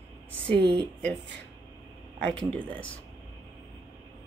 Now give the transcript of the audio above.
See if I can do this.